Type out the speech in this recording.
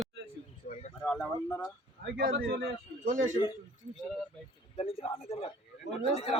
మరి వాళ్ళు ఎవరున్నారు? ఇక్కడి నుంచి రాలేదండి. ఇక్కడి నుంచి.